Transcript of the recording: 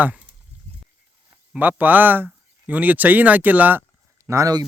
ಬಾಪ್ಪ, ಇವನಿಗೆ ಚೈನ್ ಹಾಕಿಲ್ಲ, ನಾನೇ ಹೋಗಿ.